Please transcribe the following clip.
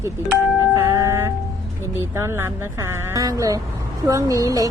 กิตินันนะคะ ยินดีต้อนรับนะคะ มากเลย ช่วงนี้เล็ก